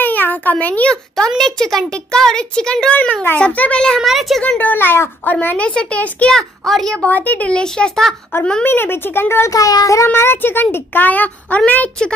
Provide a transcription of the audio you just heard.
यहाँ का मेन्यू। तो हमने एक चिकन टिक्का और एक चिकन रोल मंगाया। सबसे पहले हमारा चिकन रोल आया और मैंने इसे टेस्ट किया और ये बहुत ही डिलीशियस था और मम्मी ने भी चिकन रोल खाया। फिर हमारा चिकन टिक्का आया और मैं एक चिकन।